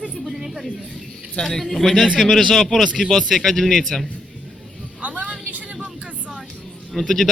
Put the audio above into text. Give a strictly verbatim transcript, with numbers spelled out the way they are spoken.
Будемо, яка різниця? Це не Громадянська мережа "Опора", скажіть, будь ласка, яка дільниця? А ми вам нічого не будемо казати. Ну тоді.